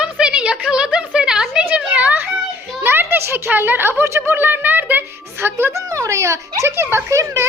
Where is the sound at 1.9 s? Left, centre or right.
Right.